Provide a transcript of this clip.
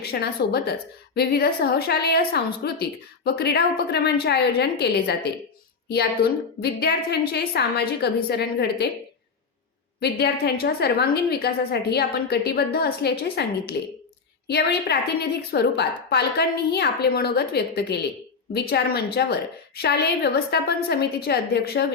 शिक्षणासोबतच विविध सहशालेय, सांस्कृतिक व क्रीडा उपक्रमांचे आयोजन केले जाते. यातून विद्यार्थ्यांचे सामाजिक अभिसरण घडते. विद्यार्थ्यांच्या सर्वांगीण विकासासाठी आपण कटिबद्ध असल्याचे सांगितले. यावेळी प्रातिनिधिक स्वरूपात पालकांनीही आपले मनोगत व्यक्त केले. विचार मंचावर शालेय व्यवस्थापन समितीचे अध्यक्ष.